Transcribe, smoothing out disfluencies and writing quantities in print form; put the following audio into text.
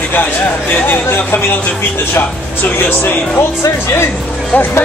Guys, they're now coming out to feed the shark, so you're safe. What says you?